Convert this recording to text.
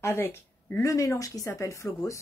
Avec le mélange qui s'appelle Phlogos.